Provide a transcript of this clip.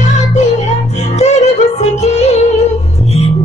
आती है तेरे गुस्से की।